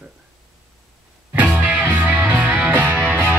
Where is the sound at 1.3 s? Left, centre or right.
Right.